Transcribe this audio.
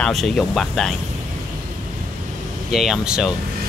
Sử dụng bạc đàn, dây âm sườn.